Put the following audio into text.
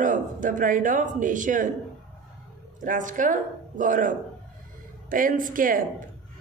The pride of nation, राष्ट्र का गौरव। Pens cap.